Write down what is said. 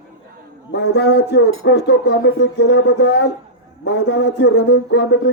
मैदानाची उत्कृष्ट कॉमेंट्री केल्याबद्दल, मैदानाची रनिंग कॉमेंट्री.